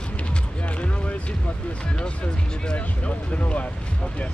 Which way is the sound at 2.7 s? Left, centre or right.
Left.